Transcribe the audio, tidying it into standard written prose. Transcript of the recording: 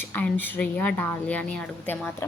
And Shreya డాలియాని అడిగితే మాత్రం.